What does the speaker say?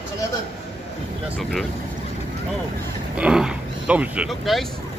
Dobrze. Dobrze. Look, guys.